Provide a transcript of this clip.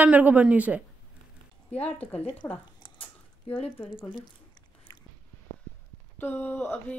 मेरे को बन्नी से। प्यार तो कर ले थोड़ा, प्यारे प्यारे कर ले। तो अभी।